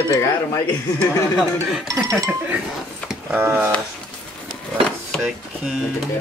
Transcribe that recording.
Pegaron, Mike. One second.